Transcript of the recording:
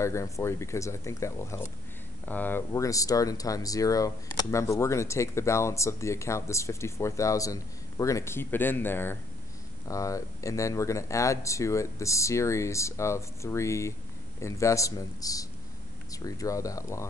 Diagram for you because I think that will help. We're going to start in time 0. Remember, we're going to take the balance of the account, this 54,000, we're going to keep it in there, and then we're going to add to it the series of 3 investments. Let's redraw that line.